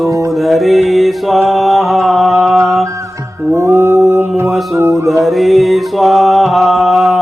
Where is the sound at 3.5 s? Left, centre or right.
Right.